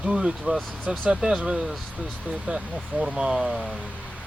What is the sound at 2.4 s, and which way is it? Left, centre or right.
Speech, centre.